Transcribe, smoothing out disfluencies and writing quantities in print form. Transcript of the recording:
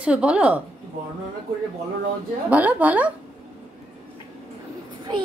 বলো, বর্ণনা করে বলো রওজা। বলো বলো।